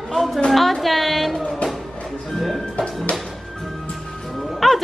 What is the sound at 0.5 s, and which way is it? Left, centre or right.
Speech, centre.